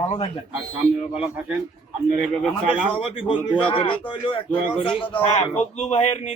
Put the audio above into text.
আর সামনেও ভালো থাকেন, আপনারা এইভাবে চালান, আমরা দোয়া করি, দোয়া করি। হ্যাঁ, ফজলু ভাইয়ের।